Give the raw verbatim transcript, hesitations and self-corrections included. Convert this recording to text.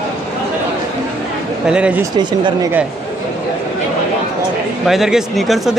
पहले रजिस्ट्रेशन करने का है भाई। इधर के स्नीकर्स तो।